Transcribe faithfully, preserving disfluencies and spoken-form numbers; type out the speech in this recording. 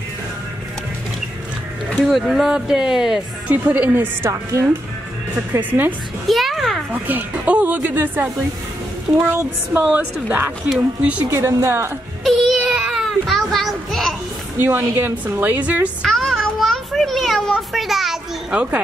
He would love this. Should we put it in his stocking for Christmas? Yeah. Okay. Oh, look at this, Adley. World's smallest vacuum. We should get him that. Yeah. How about this? You want to get him some lasers? I want one for me and one for Daddy. Okay.